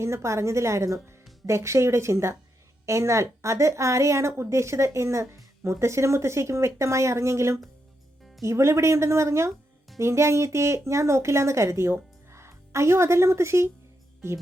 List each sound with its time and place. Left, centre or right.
0.0 s a woman's voice: right